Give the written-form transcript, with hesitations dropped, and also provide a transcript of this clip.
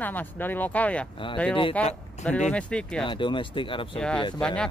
Mas? Dari lokal ya? Dari lokal, dari domestik ya. Domestik Arab Saudi ya, sebanyak.